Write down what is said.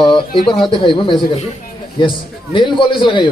एक बार हाथ दिखाइए मैम ऐसे करके। Yes, nail polish लगाइए।